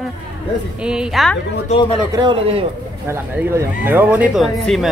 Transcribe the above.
Y, ¿ah? Yo como todo me lo creo, le dije yo, me la medí, le dije, ¿me veo bonito? Sí, me